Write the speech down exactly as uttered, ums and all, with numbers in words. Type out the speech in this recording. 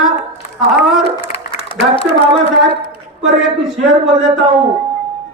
और डॉक्टर बाबा साहब पर एक शेर बोल देता हूँ।